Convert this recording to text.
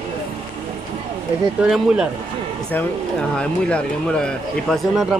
Esa historia es muy larga. Ajá, es muy larga, es muy larga. Y pasé una.